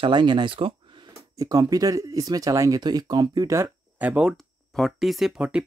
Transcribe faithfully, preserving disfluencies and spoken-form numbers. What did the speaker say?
चलाएंगे ना इसको, एक कंप्यूटर इसमें चलाएंगे तो एक computer about forty से फोर्टी।